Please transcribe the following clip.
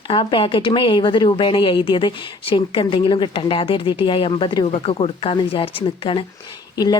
ആ പാക്കറ്റുമേ 70 രൂപയാണ് എഴുതിയത്. പക്ഷെ എനിക്ക് എന്തെങ്കിലും കിട്ടണ്ടേ, അത് എഴുതിയിട്ട് ഞാൻ 80 രൂപക്ക് കൊടുക്കാമെന്ന് വിചാരിച്ച് നിൽക്കുകയാണ്. ഇല്ല.